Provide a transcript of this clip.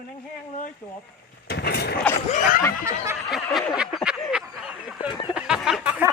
แห้งๆเลยจบ